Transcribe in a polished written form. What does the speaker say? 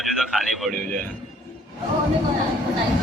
હજુ તો ખાલી પડ્યું છે.